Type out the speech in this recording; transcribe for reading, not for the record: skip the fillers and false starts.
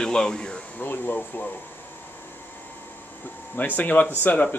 Low here, really low flow. Nice thing about the setup